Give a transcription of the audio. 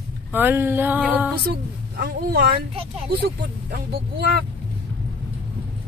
Hala. Yung kusog ang uwan, kusog pod ang bugwak.